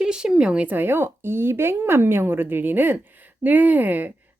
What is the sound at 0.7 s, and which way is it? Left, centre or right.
Speech, right.